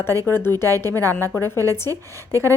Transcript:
তাড়াতাড়ি করে দুইটা আইটেমে রান্না করে ফেলেছি। তো এখানে।